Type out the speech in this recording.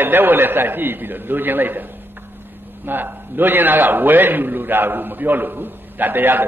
လက်ဝတ်လက်စကြည့်ပြီးတော့လိုချင်လိုက်တာ။ငါလိုချင်တာကဝဲယူလိုတာကိုမပြောလို့ဘူး။ဒါတရား။